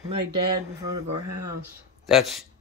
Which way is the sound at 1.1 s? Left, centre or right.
Right.